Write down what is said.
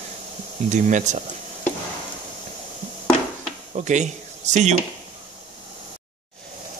The metal. Okay, see you.